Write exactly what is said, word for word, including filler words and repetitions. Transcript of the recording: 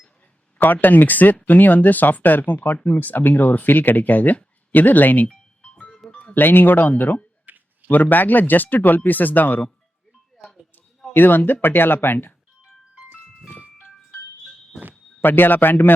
Cotton mix துணி வந்து சாஃப்டாக இருக்கும். காட்டன் மிக்ஸ் அப்படிங்கிற ஒரு ஃபீல் கிடைக்காது. இது லைனிங், லைனிங்கோட வந்துடும். ஒரு பேக்ல just twelve pieces தான் வரும். இது வந்து பட்டியாலா பேண்ட். பட்டியாலா பேண்ட்டுமே.